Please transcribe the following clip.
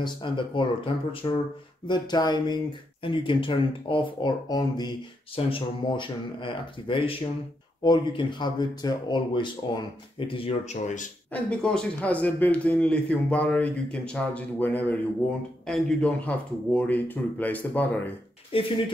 And the color temperature, the timing, and you can turn it off or on the sensor motion activation, or you can have it always on. It is your choice. And because it has a built-in lithium battery, you can charge it whenever you want and you don't have to worry to replace the battery. If you need to